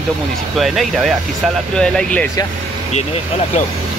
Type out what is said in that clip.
Municipio de Neira. Ve, aquí está el atrio de la iglesia. Viene, hola Clau.